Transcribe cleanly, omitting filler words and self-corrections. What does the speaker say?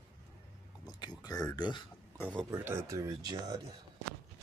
Coloquei o cardan. Agora vou apertar a intermediária.